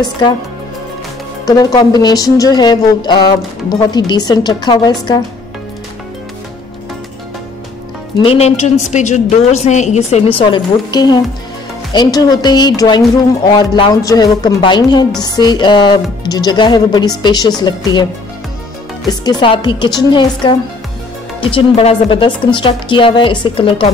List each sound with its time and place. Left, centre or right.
1.4 s speech: centre
8.2 s a woman's voice: left
19.0 s a woman's voice: centre